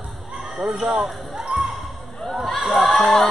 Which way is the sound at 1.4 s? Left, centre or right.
Right.